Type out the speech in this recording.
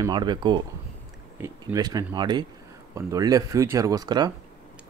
ಮಾಡಬೇಕು, ಇನ್ವೆಸ್ಟ್ಮೆಂಟ್ ಮಾಡಿ ಒಂದೊಳ್ಳೆ ಫ್ಯೂಚರ್ಗೋಸ್ಕರ.